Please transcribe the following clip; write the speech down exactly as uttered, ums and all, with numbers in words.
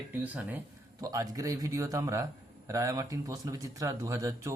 টিউশনে। তো আজকের এই ভিডিওতে আমরা রায়মার্টিন প্রশ্নবিচিত্রা দু।